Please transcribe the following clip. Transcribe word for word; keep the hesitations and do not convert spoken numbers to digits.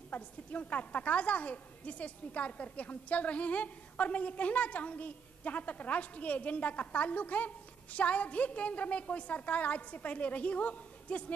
परिस्थितियों का तकाजा है जिसे स्वीकार करके हम चल रहे हैं। और मैं ये कहना चाहूँगी, जहाँ तक राष्ट्रीय एजेंडा का ताल्लुक है, शायद ही केंद्र में कोई सरकार आज से पहले रही हो जिसने।